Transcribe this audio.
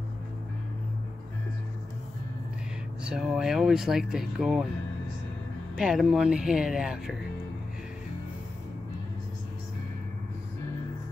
So I always like to go and pat him on the head after.